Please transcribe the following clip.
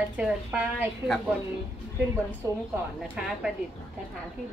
เชิญป้ายขึ้นบนซุ้มก่อนนะคะ ประดิษฐานที่